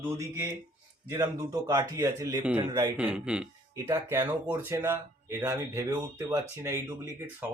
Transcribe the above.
দুদিকে যেরকম দুটো কাঠি আছে, left hand right hand, এটা কেন করছে না এটা আমি ভেবে উঠতে পারছি না। এই ডুপ্লিকেট।